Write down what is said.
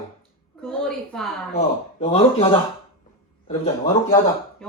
Glorify. 영화롭게 하다. 따라해보자. 영화롭게 하다.